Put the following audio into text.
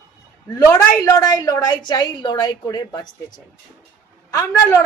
লড়াই লড়াই লড়াই চাই, লড়াই করে বাঁচতে চাই আমরা।